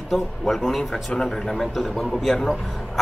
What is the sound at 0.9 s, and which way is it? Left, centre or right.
Speech, centre.